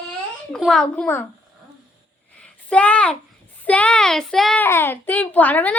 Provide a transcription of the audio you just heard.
ঘুমাও ঘুমাও। Sir sir sir, তুমি পড়াবে না?